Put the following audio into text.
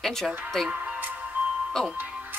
Intro thing. Oh.